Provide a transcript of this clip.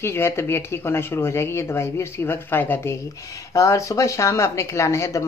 की जो है तबीयत ठीक होना शुरू हो जाएगी। ये दवाई भी उसी वक्त फ़ायदा देगी। और सुबह शाम आपने खिलाना है।